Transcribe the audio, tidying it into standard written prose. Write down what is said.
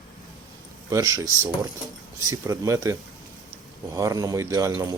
Перший сорт. Всі предмети в гарному ідеальному.